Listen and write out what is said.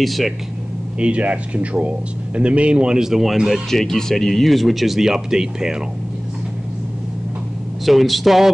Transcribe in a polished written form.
Basic Ajax controls. And the main one is the one that Jake, you said you use, which is the UpdatePanel. So install